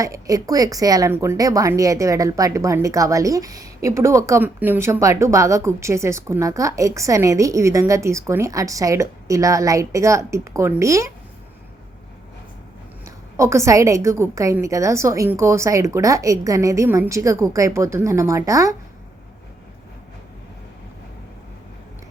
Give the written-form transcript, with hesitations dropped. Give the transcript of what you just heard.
ఎక్కువ ఎగ్స్ వేయాలనుకుంటే బాండీ అయితే వెడల్పాటి బాండీ కావాలి. ఇప్పుడు ఒక నిమిషం పాటు బాగా కుక్ చేసేసుకున్నాక ఎగ్స్ అనేది ఈ విధంగా తీసుకొని అటు సైడ్ ఇలా లైట్గా తిప్పుకోండి. ఒక side egg cook అయింది కదా, సో ఇంకో సైడ్ కూడా ఎగ్ అనేది మంచిగా కుక్ అయిపోతుంది అన్నమాట.